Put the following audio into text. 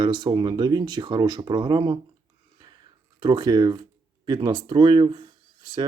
Resolve DaVinci, хороша програма. Трохи піднастроїв все.